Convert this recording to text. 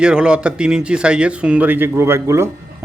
হলো, অর্থাৎ 3 ইঞ্চি সাইজের সুন্দর এই যে গ্রো ব্যাগগুলো।